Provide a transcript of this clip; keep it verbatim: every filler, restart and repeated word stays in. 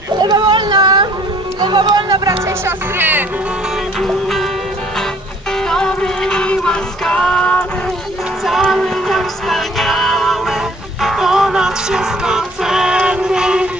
Lewa wolna! Lewa wolna, bracia i siostry! Dobry i łaskawy, cały tak wspaniały, ponad wszystko cenny.